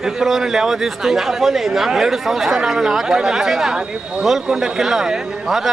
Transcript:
విప్లవాన్ని లేవదీస్తూ 7 సంస్థానాలను ఆక్రమించి గోల్కొండ కిల్లా ఆధార.